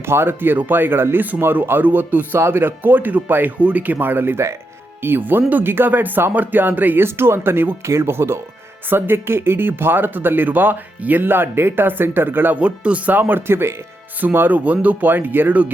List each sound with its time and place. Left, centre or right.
0.0 s speech: right
12.5 s speech: centre
13.1 s speech: right
14.3 s speech: right